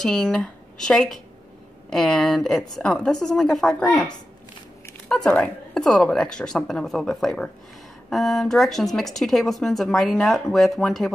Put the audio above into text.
Shake, and it's, oh, this is only got 5 grams. That's all right. It's a little bit extra, something with a little bit of flavor. Directions: mix 2 tablespoons of Mighty Nut with 1 tablespoon.